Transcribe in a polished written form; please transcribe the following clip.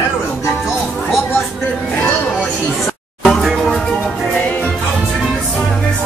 Ariel gets all flustered. I don't know what she's They work all day out in the sun.